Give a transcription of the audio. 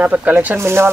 यहाँ पे कलेक्शन मिलने वाला।